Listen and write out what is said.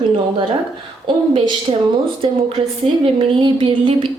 Günü olarak 15 Temmuz Demokrasi ve Milli Birlik.